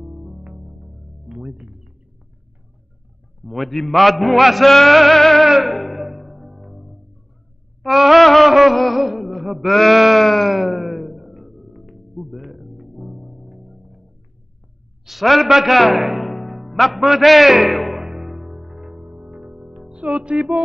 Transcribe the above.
Moi dis, mademoiselle, ah, la belle, ou belle. Seul bagay, m'a demandé, sorti beau.